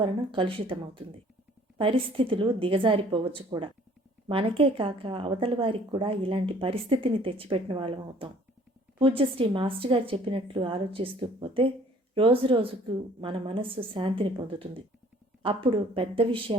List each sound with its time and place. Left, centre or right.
0.0 s a woman's voice: right